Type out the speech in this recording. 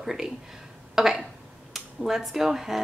Pretty. Okay, let's go ahead.